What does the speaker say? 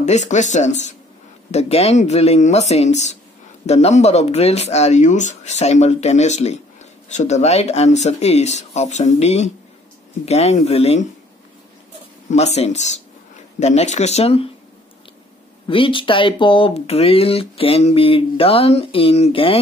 These questions, the gang drilling machines, the number of drills are used simultaneously. So the right answer is option D, gang drilling machines. The next question, which type of drill can be done in gang